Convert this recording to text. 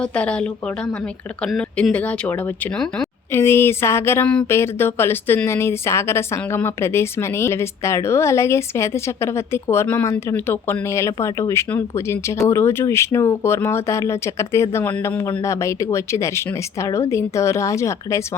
అవతారాలు కూడా మనం ఇక్కడ కన్ను విందుగా చూడవచ్చును. ఇది సాగరం పేరుతో కలుస్తుందని, ఇది సాగర సంగమ ప్రదేశమని సెలవిస్తాడు. అలాగే శ్వేత చక్రవర్తి కూర్మ మంత్రంతో కొన్నేళ్ల పాటు విష్ణువుని పూజించగా ఓ రోజు విష్ణువు కూర్మావతారంలో చక్రతీర్థ గుండం గుండా బయటకు వచ్చి దర్శనమిస్తాడు. దీంతో రాజు అక్కడే.